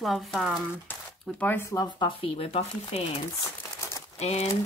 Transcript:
We both love Buffy. We're Buffy fans. And